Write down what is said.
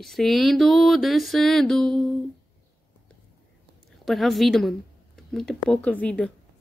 Descendo, descendo. Recuperar a vida, mano. Muita pouca vida.